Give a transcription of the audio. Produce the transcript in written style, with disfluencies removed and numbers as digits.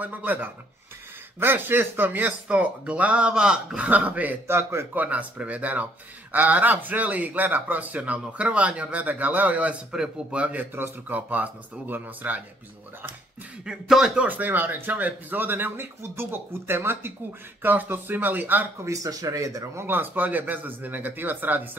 Gledano. 26. mjesto, Glava glave, tako je kod nas prevedeno. Raf želi i gleda profesionalno hrvanje, odvede ga Leo i ovaj se prvi put pojavljuje trostruka opasnost, uglavnom sranje epizoda. To je to što imam reći, ove epizode nemaju nikakvu duboku tematiku kao što su imali arkovi sa Shredderom. Uglavnom se pojavljuje bezvezni negativac, radi.